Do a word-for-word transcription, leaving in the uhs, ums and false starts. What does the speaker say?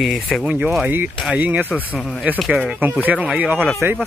Y según yo, ahí, ahí en esos, esos que compusieron ahí bajo las ceibas.